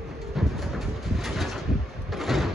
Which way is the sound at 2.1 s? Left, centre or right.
Centre.